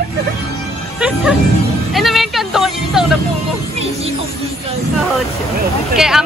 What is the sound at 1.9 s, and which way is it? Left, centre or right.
Music, centre.